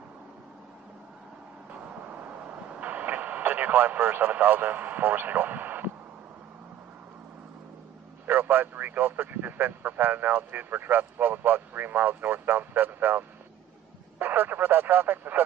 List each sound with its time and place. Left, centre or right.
1.7 s vehicle: right
8.3 s speech: right